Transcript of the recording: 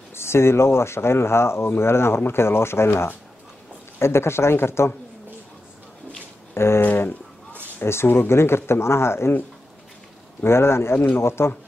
Sidii loo wada shaqayn lahaa oo magaaladan horumarkeeda looga shaqayn lahaa, cidda ka shaqayn karto ee suuragelin karta macnaha in magaaladan ay amni noqoto.